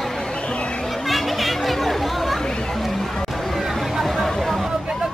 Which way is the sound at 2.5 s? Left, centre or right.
Centre.